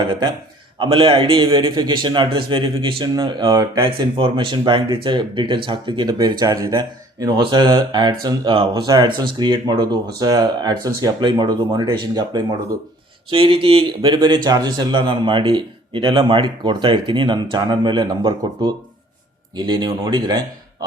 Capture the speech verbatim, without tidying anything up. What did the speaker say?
ಆಗುತ್ತೆ. ಆಮೇಲೆ I D verification, address verification, tax information, bank details ಹಾಕ್ಲಿಕ್ಕೆ ಇದು ಬೇರೆ ಚಾರ್ಜ್ ಇದೆ. ಇನ್ನು ಹೊಸ ಆ್ಯಡ್ಸನ್ ಹೊಸ ಆ್ಯಡ್ಸನ್ಸ್ ಕ್ರಿಯೇಟ್ ಮಾಡೋದು, ಹೊಸ ಆ್ಯಡ್ಸನ್ಸ್ಗೆ ಅಪ್ಲೈ ಮಾಡೋದು, ಮಾನಿಟೈಸೇಷನ್ಗೆ ಅಪ್ಲೈ ಮಾಡೋದು. ಸೊ ಈ ರೀತಿ ಬೇರೆ ಬೇರೆ ಚಾರ್ಜಸ್ ಎಲ್ಲ ನಾನು ಮಾಡಿ ಇದೆಲ್ಲ ಮಾಡಿ ಕೊಡ್ತಾ ಇರ್ತೀನಿ. ನನ್ನ ಚಾನಲ್ ಮೇಲೆ ನಂಬರ್ ಕೊಟ್ಟು ಇಲ್ಲಿ ನೀವು ನೋಡಿದರೆ.